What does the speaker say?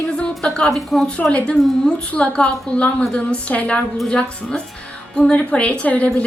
Mutlaka bir kontrol edin. Mutlaka kullanmadığınız şeyler bulacaksınız. Bunları paraya çevirebilirsiniz.